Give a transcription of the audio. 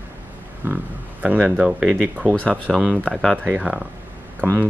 等陣就俾啲 close up 相大家睇下，咁。